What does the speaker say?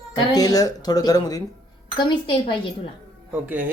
कारण तेल थोडं गरम होतील. कमीच तेल पाहिजे तुला. ओके.